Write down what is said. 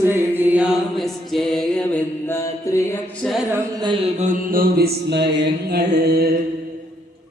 ശ്രേണിയാം SJM എന്ന ത്രിയക്ഷരം നൽകുന്നു വിസ്മയങ്ങൾ.